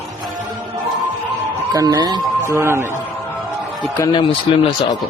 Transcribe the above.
ఇక్కడనే చూడండి, ఇక్కడనే ముస్లింల షాపు.